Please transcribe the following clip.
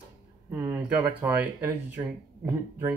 Go back to my energy drink.